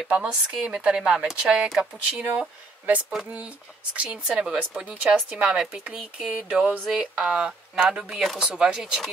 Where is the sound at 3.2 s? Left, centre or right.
Right; by 6.3 s centre.